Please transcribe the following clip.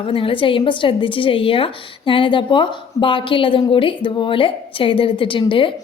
അപ്പോൾ നിങ്ങൾ ചെയ്യുമ്പോൾ ശ്രദ്ധിച്ച് ചെയ്യുക. ഞാനിതപ്പോൾ ബാക്കിയുള്ളതും കൂടി ഇതുപോലെ ചെയ്തെടുത്തിട്ടുണ്ട്.